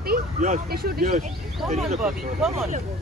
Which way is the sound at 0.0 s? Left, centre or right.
Right.